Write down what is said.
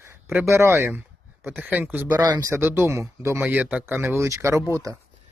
Прибираємо. Потихеньку збираємося додому. Дома є така невеличка робота.